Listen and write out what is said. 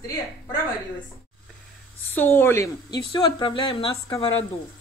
Быстрее проварилось. Солим и все отправляем на сковороду.